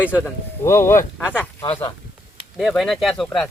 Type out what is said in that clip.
છો તમે? ઓ. હા સા. હા સા. બે ભાઈના ચાર છોકરા.